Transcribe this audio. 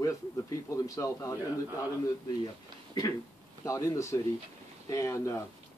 With the people themselves out in the city, and.